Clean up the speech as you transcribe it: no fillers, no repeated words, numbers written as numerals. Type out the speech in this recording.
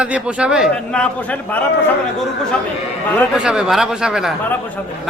দিয়ে পোষাবে? না পোষালে ভাড়া পোষাবে না, গরু পোষাবে। গরু পোষাবে, ভাড়া পোষাবে না। ভাড়া পোষাবে না।